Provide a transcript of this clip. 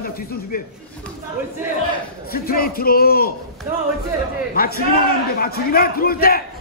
뒷손 준비. 스트레이트로. 맞추기만 하면 돼. 맞추기만 들어올 때.